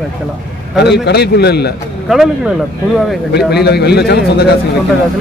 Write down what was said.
வைக்கலாம். கடலுக்குள்ள இல்லை, கடலுக்குள்ள இல்லை, பொதுவாகவே வெளியில் வச்சாலும் சொந்த காசுல.